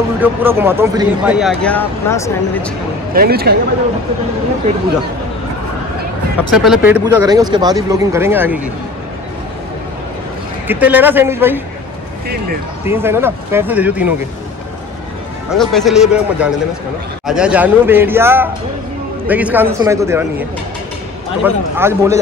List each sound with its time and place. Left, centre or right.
0.2 s speech: centre
3.1 s speech: right
6.5 s speech: centre
10.7 s speech: centre
12.8 s speech: centre
15.5 s speech: centre